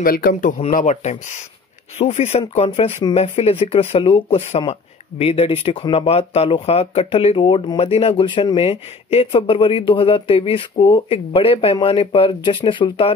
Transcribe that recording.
Welcome to Humnabad Times. Sufi Sant conference महफिल ज़िक्र सलूक व समा बीदर डिस्ट्रिक्ट हुमनाबाद तालुका कटली रोड मदीना गुलशन में 1 फरवरी 2023 को एक बड़े पैमाने पर जश्न सुल्तान।